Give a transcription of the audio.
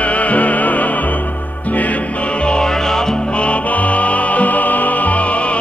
In the Lord up above.